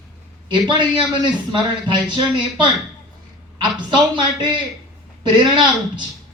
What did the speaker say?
એ પણ અહીંયા મને સ્મરણ થાય છે અને એ પણ આપ સૌ માટે પ્રેરણારૂપ છે.